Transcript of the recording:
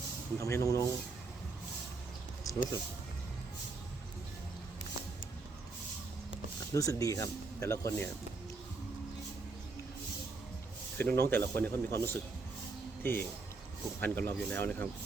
มันทำให้น้องๆรู้สึกดีครับ แต่ละคนเนี่ย คือน้องๆแต่ละคนเนี่ยเขามีความรู้สึก ที่ผูกพันกับเราอยู่แล้วนะครับ